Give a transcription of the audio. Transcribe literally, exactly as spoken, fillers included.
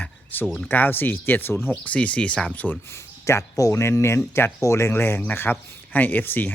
ศูนย์ เก้า สี่ เจ็ด ศูนย์ หก สี่ สี่ สาม ศูนย์ จัดโปรเน้นๆ จัดโปรแรงๆนะครับ ให้ FC.